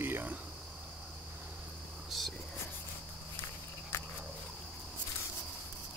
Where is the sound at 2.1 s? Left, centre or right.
Centre.